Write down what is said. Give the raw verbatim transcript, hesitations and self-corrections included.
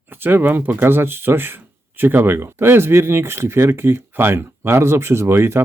Chcę Wam pokazać coś ciekawego. To jest wirnik szlifierki Fine. Bardzo przyzwoita.